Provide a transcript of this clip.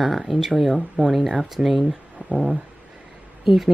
Enjoy your morning, afternoon, or evening.